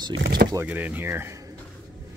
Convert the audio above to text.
So you can just plug it in here.